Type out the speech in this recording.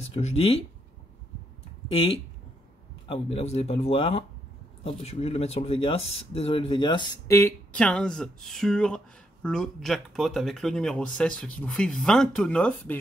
Ce que je dis. Et... Ah oui, mais là, vous n'allez pas le voir. Hop, je suis obligé de le mettre sur le Vegas. Désolé le Vegas. Et 15 sur le jackpot avec le numéro 16, ce qui nous fait 29. Mais